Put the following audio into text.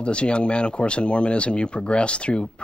As a young man, of course, in Mormonism, you progress through